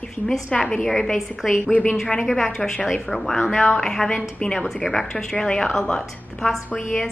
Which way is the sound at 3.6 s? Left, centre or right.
Centre.